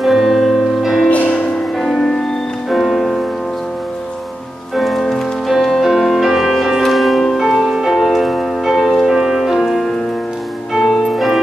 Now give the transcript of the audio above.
(no speech)